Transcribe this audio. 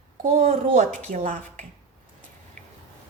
Короткі лавки.